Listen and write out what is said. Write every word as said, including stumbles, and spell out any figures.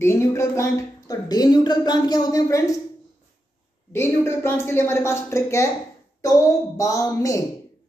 Day neutral plant. तो day neutral plant क्या होते हैं friends? Day neutral plants के लिए हमारे पास ट्रिक है टोबामे।